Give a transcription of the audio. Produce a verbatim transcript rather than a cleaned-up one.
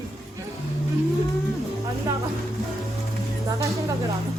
안 나가. 나갈 생각을 안 해.